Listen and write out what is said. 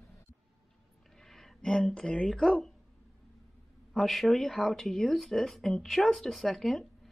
And there you go. I'll show you how to use this in just a second.